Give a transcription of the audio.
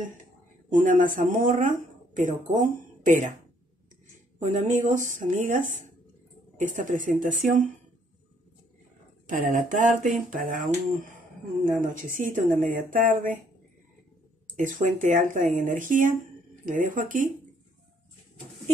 Una mazamorra, pero con pera. Bueno, amigos, amigas, esta presentación para la tarde, para una nochecita, una media tarde, es fuente alta en energía. Le dejo aquí.